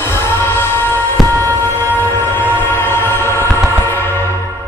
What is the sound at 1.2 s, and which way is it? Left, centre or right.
Music, right.